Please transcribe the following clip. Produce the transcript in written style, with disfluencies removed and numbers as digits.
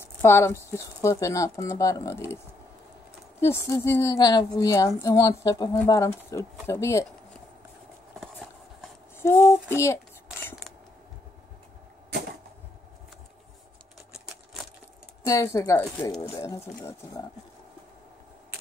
Bottom's just flipping up on the bottom of these. This is kind of, yeah, it wants up on the bottom, so be it. So be it. There's the garbage regular bin. That's what that's about.